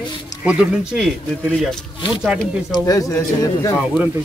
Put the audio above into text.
పొద్దుటి నుంచి తెలియజేస్తాను. ఊరు చాటింపు వేసావు, ఊరంతా.